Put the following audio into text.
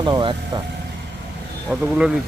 নাও একটা, কতগুলো নিতে।